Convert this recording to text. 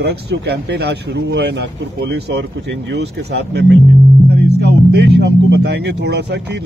Drugs जो campaign आज शुरू हुआ है नागपुर पुलिस और कुछ एनजीओ के साथ में मिलकर, सर इसका उद्देश्य हमको बताएंगे थोड़ा सा कि।